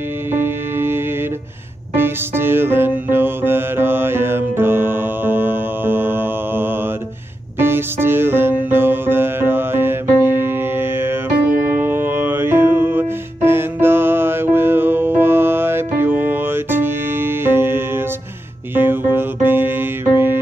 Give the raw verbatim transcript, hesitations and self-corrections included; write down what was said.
Be still and know that I am God. Be still and know that I am here for you, and I will wipe your tears. You will be